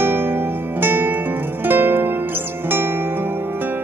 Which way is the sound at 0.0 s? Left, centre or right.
Right.